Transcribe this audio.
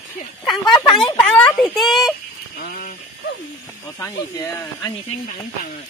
赶快绑一绑啦，弟弟。啊，我穿雨鞋啊，你先绑一绑啊。